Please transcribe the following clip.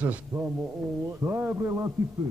Samo ovo. Šta je bre, Latife?